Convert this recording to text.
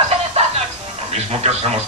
Hacer esta noche? Lo mismo que hacemos.